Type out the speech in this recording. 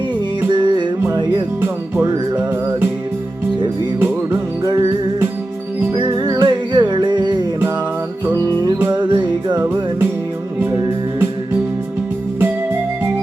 மீது மயக்கம் கொள்ளாதீர். செவி கொடுங்கள் பிள்ளைகளே, நான் சொல்வதை கவனியுங்கள்.